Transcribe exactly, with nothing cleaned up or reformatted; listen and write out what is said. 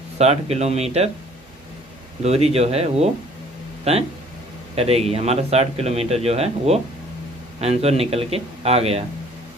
साठ किलोमीटर दूरी जो है वो तय करेगी। हमारा साठ किलोमीटर जो है वो आंसर निकल के आ गया।